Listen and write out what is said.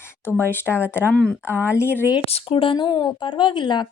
ತುಂಬ ಇಷ್ಟ ಆಗೋ ಥರ. ಅಲ್ಲಿ ರೇಟ್ಸ್ ಕೂಡ ಪರವಾಗಿಲ್ಲ.